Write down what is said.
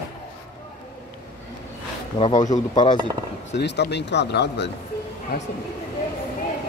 Gravar o jogo do Parasita aqui. Você nem está bem enquadrado, velho. Mas tá bom.